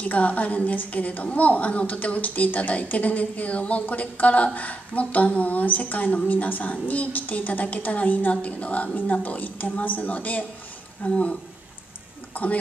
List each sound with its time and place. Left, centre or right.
0.0 s a woman's voice: left